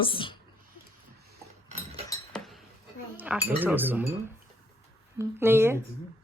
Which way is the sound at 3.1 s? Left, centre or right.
Centre.